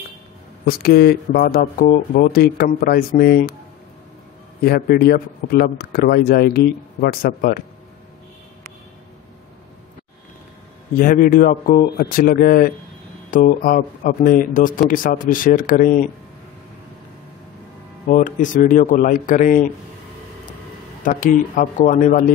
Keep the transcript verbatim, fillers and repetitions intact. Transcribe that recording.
उसके बाद आपको बहुत ही कम प्राइस में यह P D F उपलब्ध करवाई जाएगी व्हाट्सएप पर। यह वीडियो आपको अच्छी लगे तो आप अपने दोस्तों के साथ भी शेयर करें और इस वीडियो को लाइक करें ताकि आपको आने वाली।